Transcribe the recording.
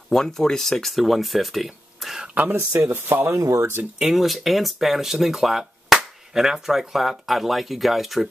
146 through 150. I'm going to say the following words in English and Spanish and then clap. And after I clap, I'd like you guys to